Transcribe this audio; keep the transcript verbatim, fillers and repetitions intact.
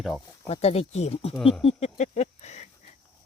ดอก ว่าจะได้จีบ เออ